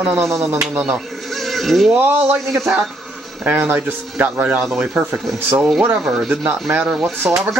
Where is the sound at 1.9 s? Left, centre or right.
Right.